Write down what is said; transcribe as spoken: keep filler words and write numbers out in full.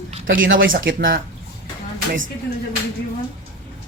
Kagina way sakit na. May Sakit na siya videohan.